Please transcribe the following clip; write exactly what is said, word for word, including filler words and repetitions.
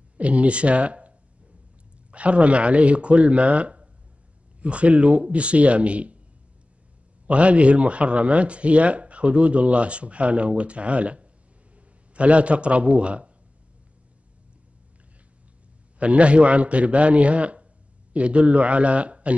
النساء، حرم عليه كل ما يخل بصيامه. وهذه المحرمات هي حدود الله سبحانه وتعالى، فلا تقربوها. فالنهي عن قربانها يدل على.